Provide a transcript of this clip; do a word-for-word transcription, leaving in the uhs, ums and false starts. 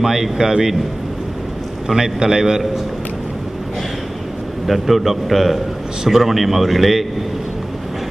மஇகாவின் துணைத் தலைவர் Dato doctor Subramaniam அவர்களே.